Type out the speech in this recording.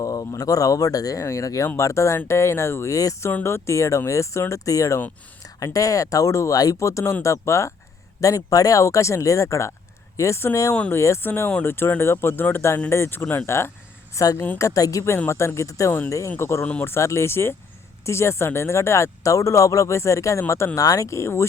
మనకు రవ్వ పడ్డది. ఈయనకి ఏం పడుతుంది అంటే ఈయన వేస్తుండు తీయడం, వేస్తుండు తీయడం, అంటే తవుడు అయిపోతున్నాం తప్ప దానికి పడే అవకాశం లేదు అక్కడ. వేస్తూనే ఉండు, వేస్తూనే ఉండు. చూడండి, పొద్దునోటి దాని నిండా తెచ్చుకున్నంట. ఇంకా తగ్గిపోయింది మొత్తానికి, గిత్తతే ఉంది. ఇంకొక 2-3 సార్లు వేసి తీసేస్తాడు. ఎందుకంటే ఆ తవుడు లోపల పోయేసరికి అది మొత్తం నానికి.